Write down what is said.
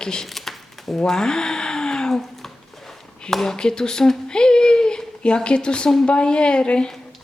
Jakiś. Wow! Jakie tu są bajery.